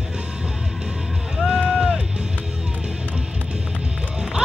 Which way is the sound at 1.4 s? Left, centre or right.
Left.